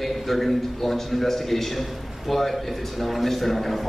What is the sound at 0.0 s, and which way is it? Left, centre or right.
A man's voice, centre.